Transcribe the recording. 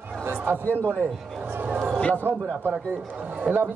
Haciéndole la sombra para que el.